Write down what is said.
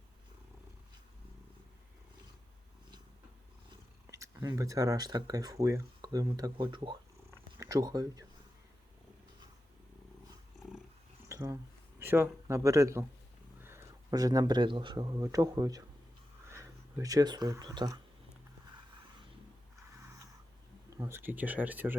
Бацяра аж так кайфує, коли йому так чухають. То все, набридло. Вже набридло, що його вичухують. Вичисують тут. О, скільки шерсті вже.